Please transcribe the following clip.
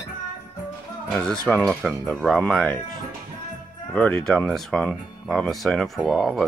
How's this one looking? The Rummage. I've already done this one. I haven't seen it for a while.